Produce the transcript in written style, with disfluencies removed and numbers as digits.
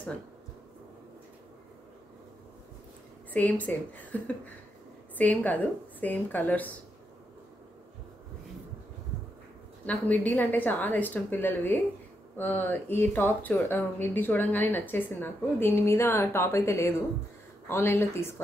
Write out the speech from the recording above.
Same same same కాదు, same colours. నాకు మిడ్డీలు అంటే చాలా ఇష్టం పిల్లలవి. ఈ టాప్ మిడ్డీ చూడంగానే నచ్చేసింది నాకు. దీని మీద టాప్ అయితే లేదు, ఆన్లైన్లో తీసుకోవాలి.